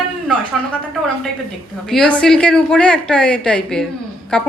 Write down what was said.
নয়, স্বর্ণকাতানটা ওরম টাইপের দেখতে হবে। পিওর সিল্কের উপরে একটা এ টাইপের কাপড়।